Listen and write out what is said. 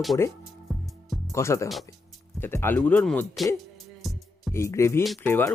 করে কষাতে হবে, যাতে আলুগুলোর মধ্যে এই গ্রেভির ফ্লেভার।